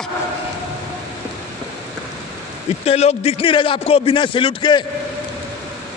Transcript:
इतने लोग दिख नहीं रहे आपको बिना सैल्यूट के।